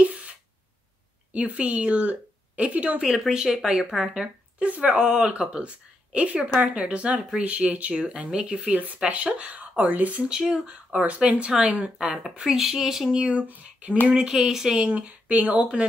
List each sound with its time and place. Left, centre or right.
0.0 s a sound: right
1.3 s a woman's voice: right
3.0 s speech: centre
4.6 s speech: right
10.2 s speech: centre
10.7 s speech: right
12.4 s speech: centre
13.2 s speech: right
14.0 s speech: centre
14.3 s speech: centre
14.8 s speech: right